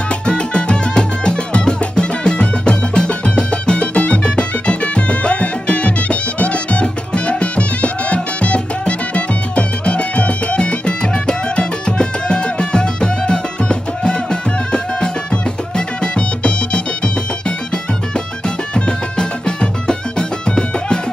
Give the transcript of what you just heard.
(no speech)